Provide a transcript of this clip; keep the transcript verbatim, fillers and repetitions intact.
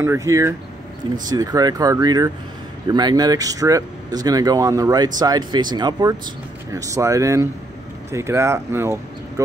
Under here, you can see the credit card reader. Your magnetic strip is gonna go on the right side facing upwards. You're gonna slide in, take it out, and it'll go.